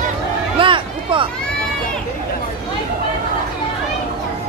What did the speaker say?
Ma, upo.